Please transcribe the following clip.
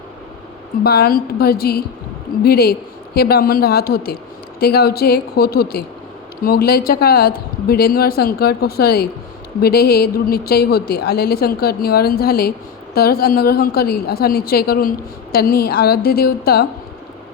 बाळंतभटजी भिडे हे ब्राह्मण राहत होते. ते गावचे खोत होते. मोगलाईच्या काळात भिडेंवर संकट कोसळले. भिडे हे दृढनिश्चयी होते. आलेले संकट निवारण झाले तरच अन्नग्रहण करील असा निश्चय करून त्यांनी आराध्यदेवता.